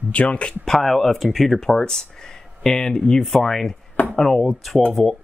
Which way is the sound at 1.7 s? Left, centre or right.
Centre.